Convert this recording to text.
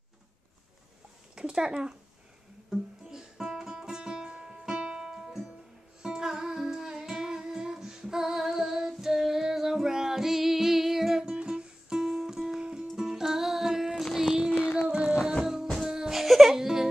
You can start now. Around here.